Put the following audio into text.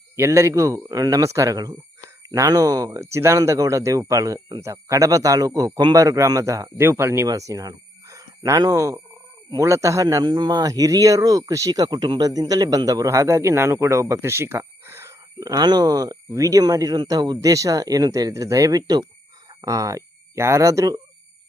ಎಲ್ಲರಿಗೂ ನಮಸ್ಕಾರಗಳು. ನಾನು ಚಿದಾನಂದಗೌಡ ದೇವಪಾಲ್ ಅಂತ, ಕಡಬ ತಾಲೂಕು ಕೊಂಬಾರು ಗ್ರಾಮದ ದೇವಪಾಲ್ ನಿವಾಸಿ. ನಾನು ಮೂಲತಃ ನಮ್ಮ ಹಿರಿಯರು ಕೃಷಿಕ ಕುಟುಂಬದಿಂದಲೇ ಬಂದವರು. ಹಾಗಾಗಿ ನಾನು ಕೂಡ ಒಬ್ಬ ಕೃಷಿಕ. ನಾನು ವಿಡಿಯೋ ಮಾಡಿರುವಂತಹ ಉದ್ದೇಶ ಏನು ಅಂತ ಹೇಳಿದರೆ, ದಯವಿಟ್ಟು ಯಾರಾದರೂ.